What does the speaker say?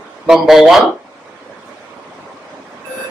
Number one.